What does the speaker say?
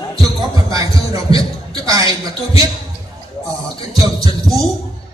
Chưa có một bài thơ nào viết. Cái bài mà tôi viết ở cái trường Trần Phú.